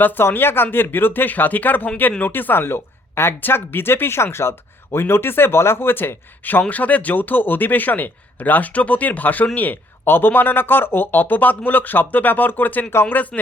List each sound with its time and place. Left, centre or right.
0.0 s speech: left
10.0 s speech: left